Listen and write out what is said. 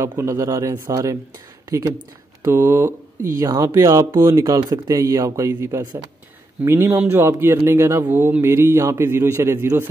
आपको नज़र आ रहे हैं सारे, ठीक है। तो यहाँ पे आप निकाल सकते हैं, ये आपका इजी पैसा है। मिनिमम जो आपकी अर्निंग है ना वो मेरी यहाँ पे 0.0।